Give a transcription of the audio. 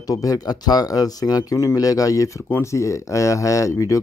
तो फिर अच्छा सिग्नल क्यों नहीं मिलेगा? ये फिर कौन सी है वीडियो।